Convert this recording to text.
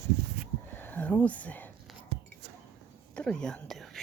Рози, троянди.